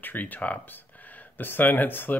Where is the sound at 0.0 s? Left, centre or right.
Left.